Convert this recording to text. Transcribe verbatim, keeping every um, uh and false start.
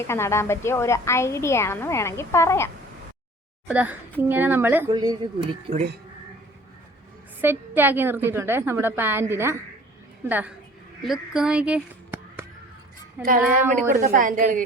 നടാൻ പറ്റിയ ഒരു ഐഡിയ ആണെന്ന് വേണമെങ്കിൽ പറയാം. അതാ ഇങ്ങനെ നമ്മൾ സെറ്റാക്കി നിർത്തിയിട്ടുണ്ട് നമ്മുടെ പാൻറ്റിനെ. ഉണ്ടാ ലുക്ക് നോക്കിയേ. കളയാൻ വേണ്ടി കൊടുത്ത പാന്റാണ്.